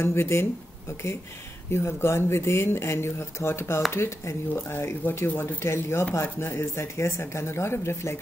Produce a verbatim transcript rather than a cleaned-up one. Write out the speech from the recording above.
Within, okay? You have gone within and you have thought about it, and you uh, what you want to tell your partner is that, yes, I've done a lot of reflection.